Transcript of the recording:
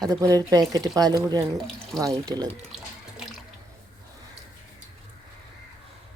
അതുപോലെ ഒരു പാക്കറ്റ് പാലും കൂടിയാണ് വാങ്ങിയിട്ടുള്ളത്.